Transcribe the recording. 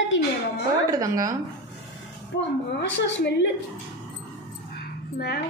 போட்டுருதாங்க. இப்போ மாசம் ஸ்மெல்லு.